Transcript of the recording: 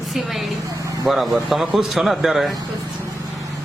ખુશી મળી. બરાબર, તમે ખુશ છો ને અત્યારે? ખુશ છું.